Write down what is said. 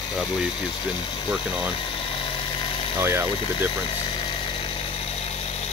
that I believe he's been working on. Oh yeah, look at the difference.